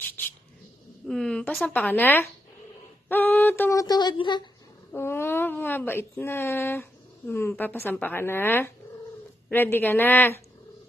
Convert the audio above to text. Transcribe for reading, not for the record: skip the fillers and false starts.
Pasampa ka na? Oh, tumutuwad na. Oh, bumabait na. Papasampa ka na? Ready ka na?